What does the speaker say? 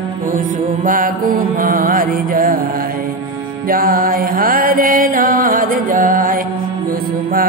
Kusum Kumari Jai Jai Haranath Jai Kusum.